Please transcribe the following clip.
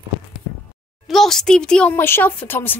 Last DVD on my shelf for Thomas.